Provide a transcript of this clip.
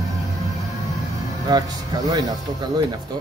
Εντάξει, καλό είναι αυτό, καλό είναι αυτό.